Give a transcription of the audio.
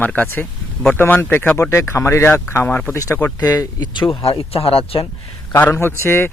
আমার কাছে। বর্তমান প্রেক্ষাপটে খামারিরা খামার প্রতিষ্ঠা করতে ইচ্ছা হারাচ্ছেন। কারণ হচ্ছে